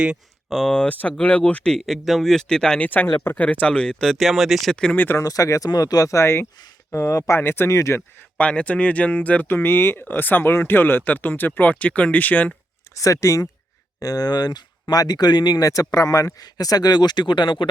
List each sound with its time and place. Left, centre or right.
0.5 s speech: centre
1.8 s speech: centre
2.8 s speech: left
4.9 s speech: left
5.2 s speech: left
8.4 s speech: centre
12.9 s speech: left